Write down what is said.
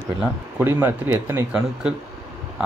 போயிடலாம். கொடிமரத்தில் எத்தனை கணுக்கள்?